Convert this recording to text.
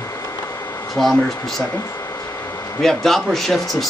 Kilometers per second. We have Doppler shifts of